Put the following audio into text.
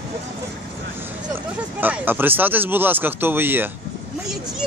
Що, теж збираєш? А представтесь, будь ласка, хто ви є? Ми є ті,